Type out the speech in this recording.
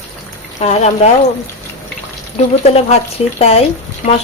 আর আমরাও ডুবো তেলে ভাজছি, তাই।